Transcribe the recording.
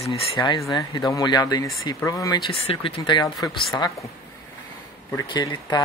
Iniciais, né? E dar uma olhada aí nesse... Provavelmente esse circuito integrado foi pro saco, porque ele tá.